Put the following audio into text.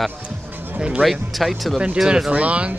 Right tight to the Been doing it a long